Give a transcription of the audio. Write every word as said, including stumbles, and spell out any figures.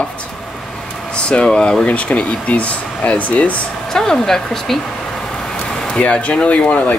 So uh, we're just gonna eat these as is. Some of them got crispy. Yeah, generally you wanna like